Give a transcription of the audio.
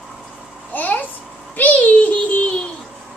It's B.